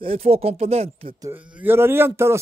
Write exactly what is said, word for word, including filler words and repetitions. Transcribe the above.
Det är två komponent, vet du. Göra rent här och.